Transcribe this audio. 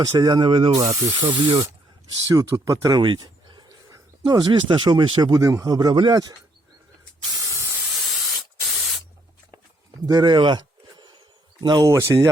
Я не винуватий, щоб її всю тут потравити. Ну, звісно, що ми ще будемо обробляти дерева на осінь. Я